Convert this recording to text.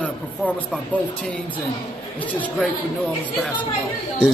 Performance by both teams, and it's just great for New Orleans basketball.